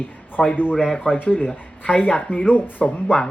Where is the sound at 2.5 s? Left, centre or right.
Left.